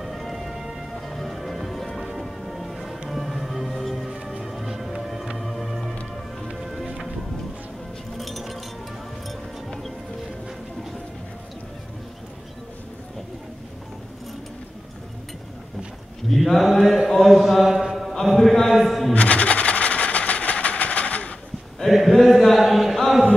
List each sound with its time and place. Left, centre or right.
0.0 s music: centre
8.2 s clink: centre
16.3 s mantra: centre
18.2 s a sound: centre
18.8 s shuffling cards: centre
19.1 s train: left
21.8 s a sound: centre